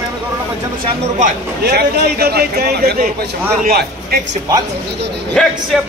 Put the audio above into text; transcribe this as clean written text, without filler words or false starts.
95, 96 रुपये, 96 रुपये, 100 रुपये, 105, 100.